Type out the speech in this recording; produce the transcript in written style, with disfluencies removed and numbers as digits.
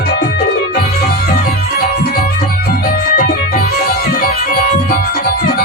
(no speech)